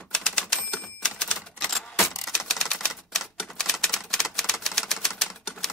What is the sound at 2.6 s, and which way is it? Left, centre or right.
Typewriter, centre.